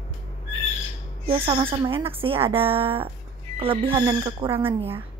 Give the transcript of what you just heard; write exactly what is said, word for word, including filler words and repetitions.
Ya sama-sama enak sih, ada kelebihan dan kekurangan ya.